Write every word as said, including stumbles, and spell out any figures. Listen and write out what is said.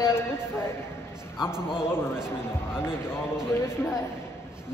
Which part? I'm from all over Richmond, though. I lived all over. Richmond.